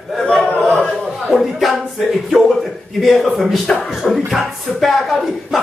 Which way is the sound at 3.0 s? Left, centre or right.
Centre.